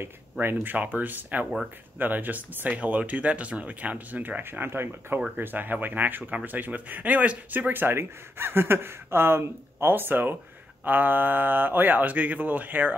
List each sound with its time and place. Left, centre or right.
0.0 s speech: right